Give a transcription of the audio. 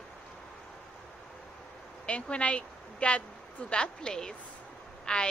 And when I got to that place, I